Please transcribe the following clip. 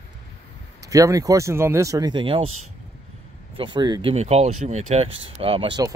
If you have any questions on this or anything else, feel free to give me a call or shoot me a text. My cell phone.